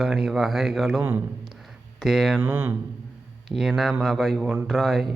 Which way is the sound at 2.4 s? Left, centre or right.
Right.